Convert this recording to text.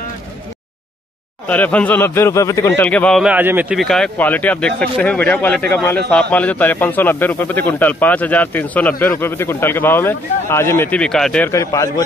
5390 रुपये प्रति क्विंटल के भाव में आज ये मेथी बिका है। क्वालिटी आप देख सकते हैं, बढ़िया क्वालिटी का माल है, साफ माल है जो 5390 रुपये प्रति क्विंटल, 5390 रुपये प्रति क्विंटल के भाव में आज ये मेथी बिका है। ढेर करीब 5 बोरी।